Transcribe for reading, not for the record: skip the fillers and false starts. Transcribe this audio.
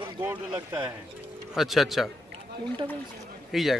Gold लगता है। আচ্ছা আচ্ছা, এই জায়গা।